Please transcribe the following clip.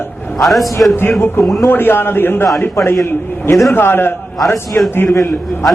அரசியல் தீர்வுக்கு முன்னோடியானது என்ற அடிப்படையில் எதிர்கால அரசியல் தீர்வில்.